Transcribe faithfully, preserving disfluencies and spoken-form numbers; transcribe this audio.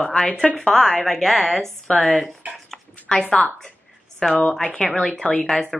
I took five, I guess, but I stopped. So I can't really tell you guys the